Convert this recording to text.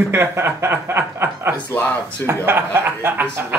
It's live too, y'all. This is